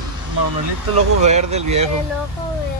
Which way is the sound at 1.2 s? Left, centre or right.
Right.